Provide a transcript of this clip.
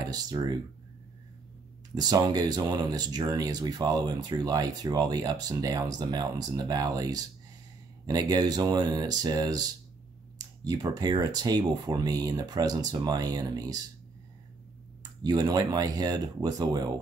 Us through. The song goes on this journey as we follow him through life, through all the ups and downs, the mountains and the valleys. And it goes on and it says, "You prepare a table for me in the presence of my enemies. You anoint my head with oil.